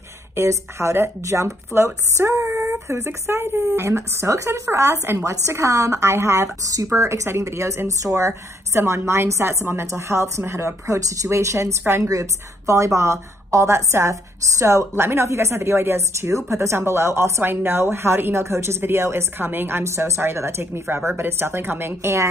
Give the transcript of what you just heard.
Is how to jump, float, serve. Who's excited? I am so excited for us and what's to come. I have super exciting videos in store, some on mindset, some on mental health, some on how to approach situations, friend groups, volleyball, all that stuff. So let me know if you guys have video ideas too. Put those down below. Also, I know how to email coaches video is coming. I'm so sorry that that took me forever, but it's definitely coming. And